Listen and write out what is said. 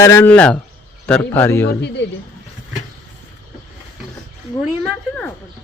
લાવ તરફારીઓ. દે દે. ગુણી મારથી ના.